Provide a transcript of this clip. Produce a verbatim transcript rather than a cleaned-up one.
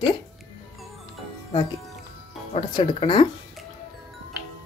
ഇതാക്കി ഉടച്ചെടുക്കണേ.